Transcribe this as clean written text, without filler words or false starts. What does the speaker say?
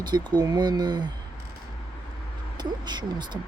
Тільки у мене. Так, що у нас там?